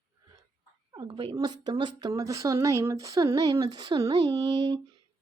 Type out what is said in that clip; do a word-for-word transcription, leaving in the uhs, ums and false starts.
अगं बाई, मस्त मस्त, माझं सोनं आहे, माझं सोनं आहे, माझं सोनं आहे.